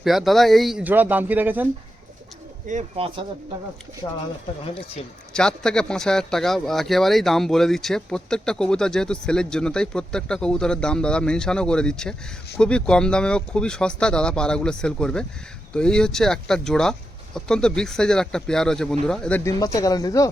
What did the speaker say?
Pair. দাদা, এই জোড়ার দাম কি রেখেছেন? এ 5,000 টাকা, 4,000 টাকা হলে ছেড়ে। 4 থেকে 5,000 টাকা একেবারেই দাম বলে দিচ্ছে। প্রত্যেকটা কবুতর যেহেতু সেলের জন্য, তাই প্রত্যেকটা কবুতরের দাম দাদা মেনশনও করে দিচ্ছে। খুবই কম দামে ও খুবই সস্তা দাদা পায়রাগুলো সেল করবে। তো এই হচ্ছে একটা জোড়া, অত্যন্ত বিগ সাইজের একটা পেয়ার রয়েছে বন্ধুরা। এদের ডিম বাচ্চা গ্যারান্টি তো?